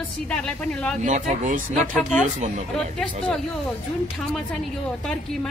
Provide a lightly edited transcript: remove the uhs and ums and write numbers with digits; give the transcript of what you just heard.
सिधाहरूलाई पनि लगेर नठगोस्, नठगियोस् भन्नको र त्यस्तो यो जुन ठाउँमा छ नि यो टर्कीमा।